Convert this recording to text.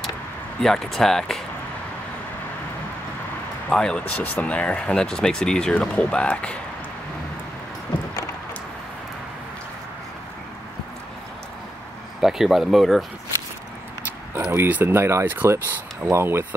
YakAttack eyelet system there, and that just makes it easier to pull back. Back here by the motor, we use the Night Eyes clips along with